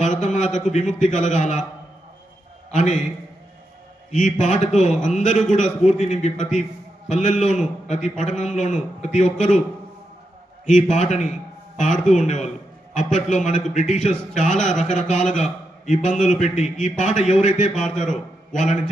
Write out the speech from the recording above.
భరతమాతకు విముక్తి కలగాల అని ఈ పాటతో అందరూ కూడా స్ఫూర్తి నింపి ప్రతి పల్లెల్లోనూ, ప్రతి పట్టణంలోనూ ప్రతి ఒక్కరూ ఈ పాటని పాడుతూ ఉండేవాళ్ళు. అప్పట్లో మనకు బ్రిటిషర్స్ చాలా రకరకాలుగా ఇబ్బందులు పెట్టి ఈ పాట ఎవరైతే పాడతారో వాళ్ళని.